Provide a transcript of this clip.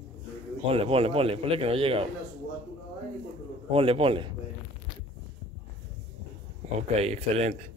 Ponle, ponle, ponle, ponle que no ha llegado. Ponle, ponle. Ok, excelente.